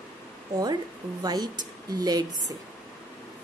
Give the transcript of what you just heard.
और white lead से।